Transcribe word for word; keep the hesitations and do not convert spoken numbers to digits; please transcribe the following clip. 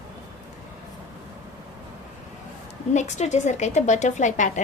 Next వచ్చేసరికి అయితే butterfly pattern.